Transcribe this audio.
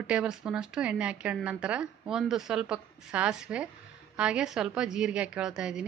Table ಸ್ಪೂನಷ್ಟು ಎಣ್ಣೆ ಹಾಕ್ಕೊಂಡ ನಂತರ ಒಂದು ಸ್ವಲ್ಪ ಸಾಸಿವೆ ಹಾಗೆ ಸ್ವಲ್ಪ ಜೀರಿಗೆ ಹಾಕ್ಕೊಳ್ತಾ ಇದ್ದೀನಿ.